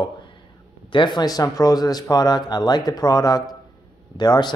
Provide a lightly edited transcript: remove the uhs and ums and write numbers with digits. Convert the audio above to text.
Definitely some pros of this product. I like the product. There are some